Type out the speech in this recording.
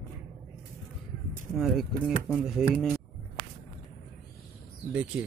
Recording ଏପର୍ଯ୍ୟନ୍ତ ହେଇନାହିଁ। देखिए।